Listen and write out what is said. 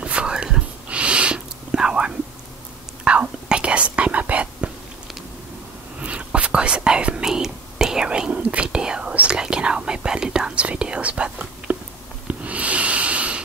Full. Now I'm out. I guess I'm a bit. Of course, I've made daring videos, like you know, my belly dance videos, but.